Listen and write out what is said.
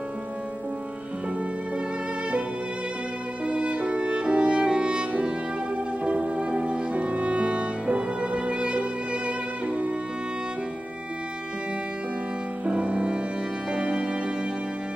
(no speech)